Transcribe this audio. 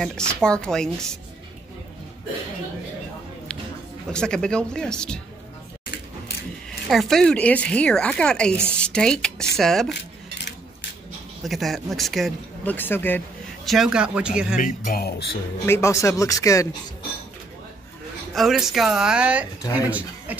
And sparklings. Looks like a big old list. Our food is here. I got a steak sub. Look at that. Looks good. Looks so good. Joe got, what'd you get, honey? Meatball sub. Meatball sub looks good. Otis got Italian.